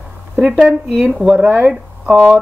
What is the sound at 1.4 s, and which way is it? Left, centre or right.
Speech, right.